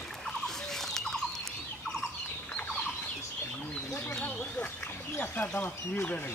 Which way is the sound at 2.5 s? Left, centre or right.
Left.